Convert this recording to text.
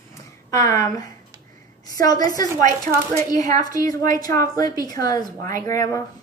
So this is white chocolate. You have to use white chocolate because why, Grandma?